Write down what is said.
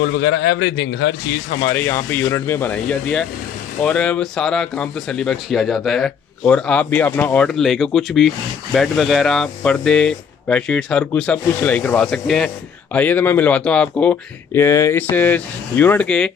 वगैरह एवरीथिंग, हर चीज़ हमारे यहाँ पे यूनिट में बनाई जाती है और सारा काम तसल्ली बख्श किया जाता है। और आप भी अपना ऑर्डर लेकर कुछ भी बेड वगैरह, पर्दे, बेडशीट्स, हर कुछ सब कुछ सिलाई करवा सकते हैं। आइए तो मैं मिलवाता हूँ आपको इस यूनिट के।